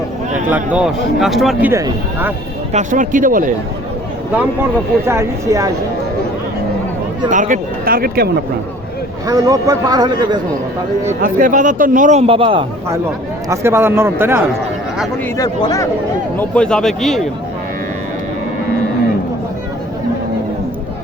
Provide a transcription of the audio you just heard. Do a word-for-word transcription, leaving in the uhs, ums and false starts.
এক লাখ দশ। কাস্টমার কি দেয়? হ্যাঁ। কাস্টমার কি দেয় বলে? দাম করবো পঁচাশি ছিয়াশি। টার্গেট টার্গেট কেমন আপনার? আমি নব্বই পার হলে তো বেচবো তাহলে এই- আজকে বাজার তো নরম বাবা। হয় লন। আজকে বাজার নরম, তাই না? এখন ঈদের পরে। নব্বই যাবে কি?